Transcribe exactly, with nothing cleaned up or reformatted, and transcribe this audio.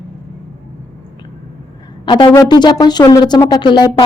आता वरती जे आपण शोल्डरचं माप टाकलेलं आहे.